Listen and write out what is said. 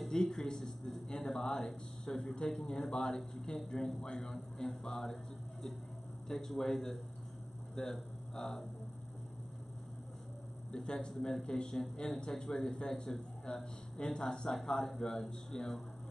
It decreases the antibiotics. So if you're taking antibiotics, you can't drink while you're on antibiotics. It takes away the effects of the medication, and it takes away the effects of antipsychotic drugs, you know.